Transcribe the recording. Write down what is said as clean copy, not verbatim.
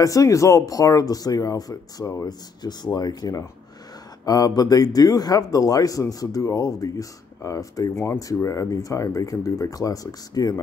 I think it's all part of the same outfit, so it's just like, you know. But they do have the license to do all of these. If they want to at any time, they can do the classic skin.